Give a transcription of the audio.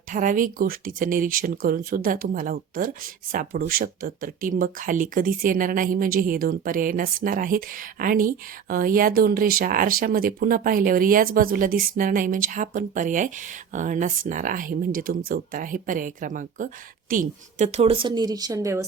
ठराविक गोष्टीचं निरीक्षण करून सुद्धा तुम्हाला उत्तर सापडू शकतं. तर टिंब खाली कधीच येणार नाही, म्हणजे हे दोन पर्याय नसणार आहेत. आणि या दोन रेषा आरशामध्ये पुन्हा पाहिल्यावर याच बाजूला दिसणार नाही, म्हणजे हा पण पर्याय नसणार आहे. म्हणजे तुमचं उत्तर आहे पर्याय क्रमांक 3. तर थोडंसं निरीक्षण व्यवस्थित.